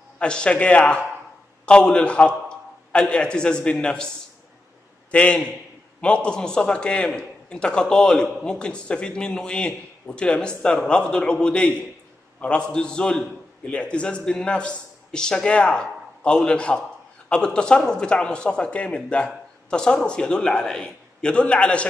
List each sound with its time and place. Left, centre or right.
0.2 s speech: centre
5.1 s a man's voice: centre